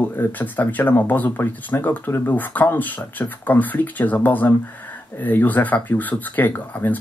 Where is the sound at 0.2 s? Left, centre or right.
Left.